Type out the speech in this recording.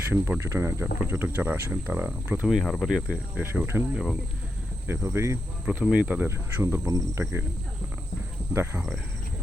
আসেন পর্যটক যারা আসেন তারা প্রথমেই হারবাড়িয়াতে এসে ওঠেন এবং এভাবেই প্রথমেই তাদের সুন্দরবনটাকে দেখা হয়।